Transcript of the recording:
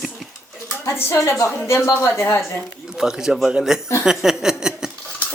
Hadi söyle bakayım, Dem Baba de hadi. Bakacağım bak hele.